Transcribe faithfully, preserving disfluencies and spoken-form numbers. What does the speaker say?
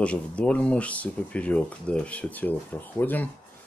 Тоже вдоль мышцы, поперек. Да, все тело проходим.